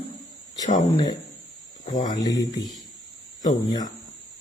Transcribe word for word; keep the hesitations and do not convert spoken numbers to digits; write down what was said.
ခြောက်နဲ့ခွာလေးပြီးသုည။